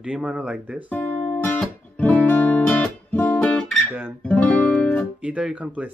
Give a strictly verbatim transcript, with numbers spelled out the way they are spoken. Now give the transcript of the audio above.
D minor like this. Then either you can play.